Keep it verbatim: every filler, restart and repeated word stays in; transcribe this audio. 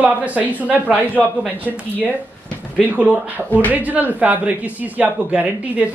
आपने सही सुना है, प्राइस जो आपको मेंशन की है बिल्कुल, और ओरिजिनल फैब्रिक, इस चीज़ की आपको गारंटी देते।